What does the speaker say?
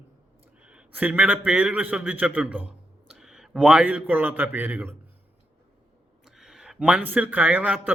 സിനിമയുടെ പേരുകൾ ശ്രദ്ധിച്ചിട്ടുണ്ടോ? വായിൽ കൊള്ളാത്ത പേരുകൾ, മനസ്സിൽ കയറാത്ത.